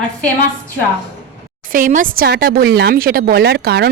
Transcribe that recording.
আর famous চা। Famous চাটা বললাম, সেটা বলার কারণ।